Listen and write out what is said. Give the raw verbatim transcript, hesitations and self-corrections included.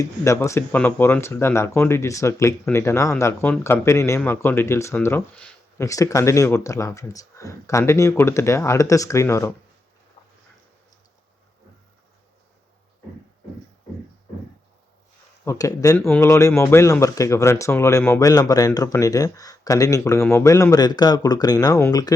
Deposit பண்ண போகிறோன்னு சொல்லிட்டு அந்த அக்கௌண்ட் டீட்டெயில்ஸை கிளிக் பண்ணிட்டேன்னா அந்த account company name account details வந்துடும். நெக்ஸ்ட்டு கண்டினியூ கொடுத்துடலாம் ஃப்ரெண்ட்ஸ். கண்டினியூ கொடுத்துட்டு அடுத்த ஸ்க்ரீன் வரும். ஓகே, தென் உங்களுடைய மொபைல் நம்பர் கேட்க ஃப்ரெண்ட்ஸ். உங்களுடைய மொபைல் நம்பரை என்ட்ரு பண்ணிவிட்டு கண்டினியூ கொடுங்க. மொபைல் நம்பர் எதுக்காக கொடுக்குறீங்கன்னா உங்களுக்கு.